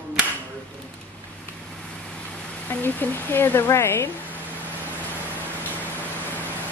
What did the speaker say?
And you can hear the rain.